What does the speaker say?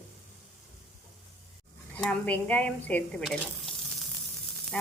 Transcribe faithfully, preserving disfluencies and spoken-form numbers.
நாம் வெங்காயம் சேர்த்து விடலாம்.